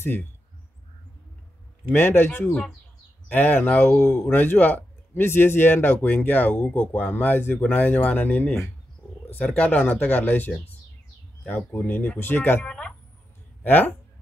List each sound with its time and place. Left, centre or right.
0.0 s a man's voice: left
1.9 s a man's voice: left
12.6 s speech: centre